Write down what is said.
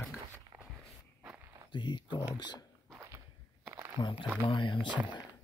The dogs, mountain lions and